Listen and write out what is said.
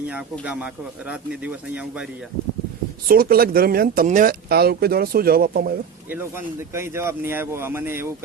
અહીંયા આખું ગામ આખો રાતની દિવસ અહીંયા ઊભા રહ્યા. 16 કલાક દરમિયાન તમને આ લોકો દ્વારા શું જવાબ આપવામાં આવ્યો? એ લોકોને કંઈ જવાબ નહીં આવ્યો. અમને એવું.